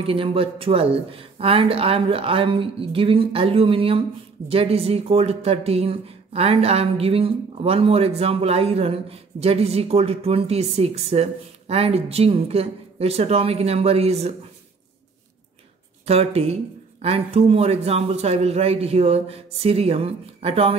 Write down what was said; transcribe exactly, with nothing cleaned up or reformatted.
Number twelve, and I am I am giving aluminium, Z is equal to thirteen, and I am giving one more example, iron, Z is equal to twenty-six, and zinc, its atomic number is thirty, and two more examples I will write here, cerium, atomic.